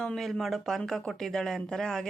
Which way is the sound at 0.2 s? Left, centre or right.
Centre.